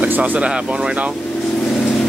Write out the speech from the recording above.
Exhaust that I have on right now.